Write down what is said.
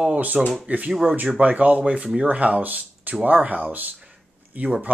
So if you rode your bike all the way from your house to our house, you were